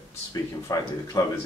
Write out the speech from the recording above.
Speaking frankly, the club is